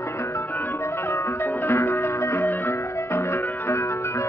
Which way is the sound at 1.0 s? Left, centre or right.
Left.